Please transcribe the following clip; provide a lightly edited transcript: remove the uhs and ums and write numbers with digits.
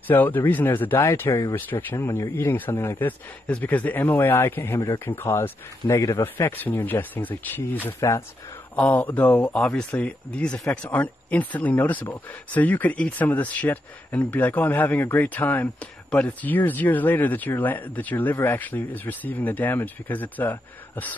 So the reason there's a dietary restriction when you're eating something like this is because the MAOI inhibitor can cause negative effects when you ingest things like cheese or fats, although obviously these effects aren't instantly noticeable. So you could eat some of this shit and be like, oh, I'm having a great time, but it's years, years later that your liver actually is receiving the damage because it's a